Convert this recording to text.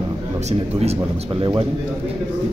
La Oficina de Turismo de la Municipalidad de Huari.